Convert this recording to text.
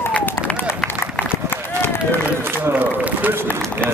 Kevin is the son of Christy and